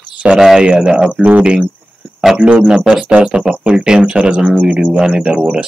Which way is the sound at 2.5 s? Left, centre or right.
Right.